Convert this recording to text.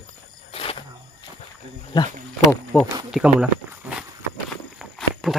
Lah, wow, tika muna. Punta.